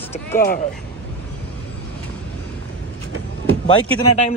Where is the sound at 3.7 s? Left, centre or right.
Centre.